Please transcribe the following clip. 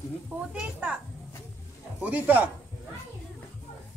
Judita. Judita.